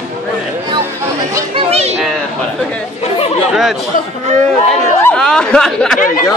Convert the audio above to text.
Wait for me. Whatever. Okay. Stretch. There you go.